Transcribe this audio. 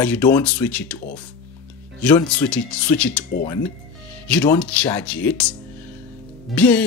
You don't switch it off, you don't switch it on, you don't charge it.